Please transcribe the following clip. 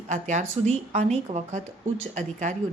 અત્યાર સુધી અનેક વખત ઉચ્ચ અધિકારીઓને.